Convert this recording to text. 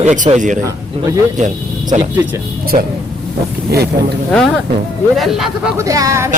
XYZ आहे. म्हणजे चला. एकटीच आहे. चल, ओके, एक मिनिट. बघू द्या.